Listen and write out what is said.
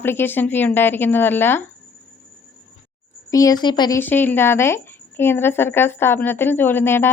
Application fee ഉണ്ടായിരിക്കുന്നതല്ല. PSC പരീക്ഷയില്ലാതെ കേന്ദ്ര സർക്കാർ സ്ഥാപനത്തിൽ ജോലി നേടാൻ.